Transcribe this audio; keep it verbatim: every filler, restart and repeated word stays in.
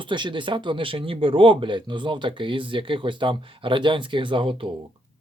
сто шістдесят вони ще ніби роблять, ну, знов таки, із якихось там радянських заготовок.